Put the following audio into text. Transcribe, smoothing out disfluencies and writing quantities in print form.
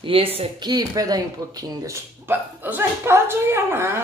E esse aqui, pera aí um pouquinho, deixa eu... Já pode olhar lá.